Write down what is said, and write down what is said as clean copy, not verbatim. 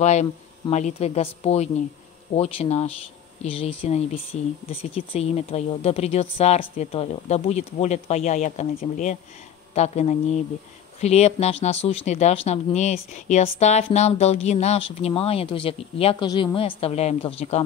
Молитвой Господней: «Отче наш, иже еси на небеси, да святится имя Твое, да придет царствие Твое, да будет воля Твоя, яко на земле, так и на небе. Хлеб наш насущный даждь нам днесь, и оставь нам долги наши», внимание, друзья, яко же и мы оставляем должникам.